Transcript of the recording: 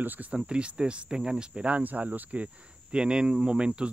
Los que están tristes tengan esperanza, los que tienen momentos